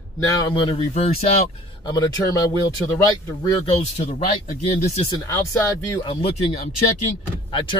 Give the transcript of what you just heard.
Now I'm going to reverse out. I'm going to turn my wheel to the right. The rear goes to the right. Again, this is an outside view. I'm looking, I'm checking. I turn.